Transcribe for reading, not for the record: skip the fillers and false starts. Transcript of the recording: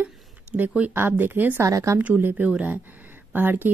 देखो आप देख रहे हैं सारा काम चूल्हे पे हो रहा है। पहाड़ की।